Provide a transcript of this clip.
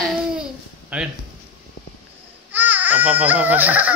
A ver.